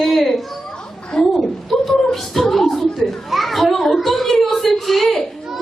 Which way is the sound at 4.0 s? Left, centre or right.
Centre.